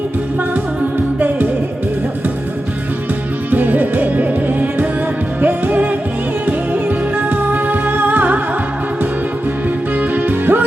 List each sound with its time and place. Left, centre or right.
3.5 s music: right
10.0 s music: right